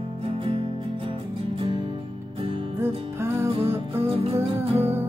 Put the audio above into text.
The power of love.